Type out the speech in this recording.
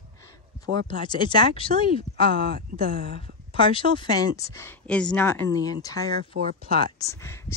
4 plots. It's actually, the partial fence is not in the entire 4 plots.